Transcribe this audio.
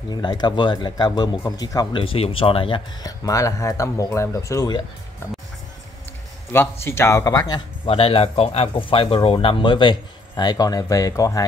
Những đẩy cover hoặc là cover 1090 đều sử dụng sò này nha. Mã là 281 là em đọc số đuôi á. Vâng, xin chào các bác nha. Và đây là con Accuphase Pro 5 mới về. Đấy, con này về có hai.